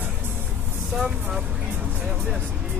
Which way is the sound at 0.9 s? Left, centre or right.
Centre.